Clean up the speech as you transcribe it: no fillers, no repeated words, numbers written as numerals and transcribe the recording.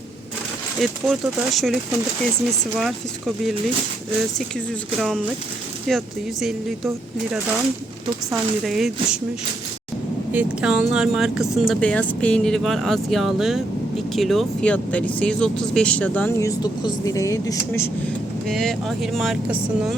Evet, burada da şöyle fındık ezmesi var. Fisko Birlik 800 gramlık, fiyatı 154 liradan 90 liraya düşmüş. Evet, Kağanlar markasında beyaz peyniri var, az yağlı 1 kilo, fiyatları ise 135 liradan 109 liraya düşmüş. Ve Ahir markasının